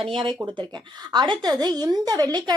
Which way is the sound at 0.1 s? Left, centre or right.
Right.